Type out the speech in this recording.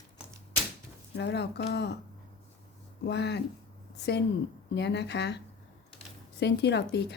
แล้วเราก็ วาดเส้นเนี้ยนะคะ เส้นที่เราตี